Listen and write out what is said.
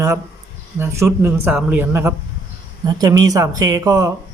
นะครับนะชุดหนึ่ง3เหรียญนะครับ นะจะมี 3K ก็